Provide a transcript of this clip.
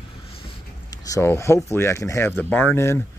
So hopefully I can have the barn in.